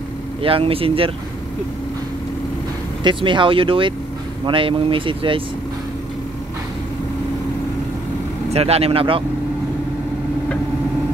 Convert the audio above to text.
Yang messenger. Teach me how you do it. Mo na imong message, guys. Siradaan mo na, bro.